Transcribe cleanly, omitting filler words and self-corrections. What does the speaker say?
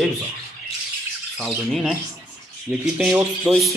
Ó. Saldo ninho, né? E aqui tem outros dois.